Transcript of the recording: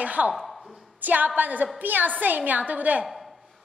号，加班的时候拼性命，对不对？